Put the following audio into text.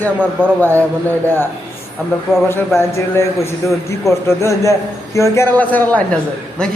আমার বড় ভাই মানে এটা আমরা প্রবাসের বাইন ছেলে কইছি, দেখুন কি কষ্ট, দেখুন যে কেউ কেরালা সেরালা আইনা যায় নাকি।